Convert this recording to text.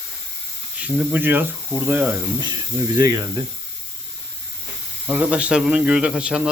Şimdi bu cihaz hurdaya ayrılmış ve bize geldi. Arkadaşlar, bunun gövde kaçağını